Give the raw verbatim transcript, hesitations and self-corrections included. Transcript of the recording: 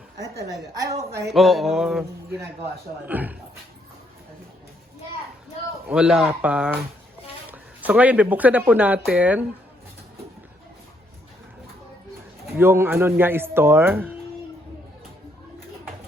Ay, talaga. Ay, oo, kahit Oo. anong ginagawa siya, wala pa. Wala pa. So ngayon, bubuksan na po natin yung ano niya store.